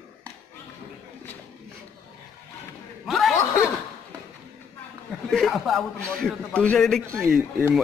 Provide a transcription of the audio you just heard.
তুষার, এটা কি?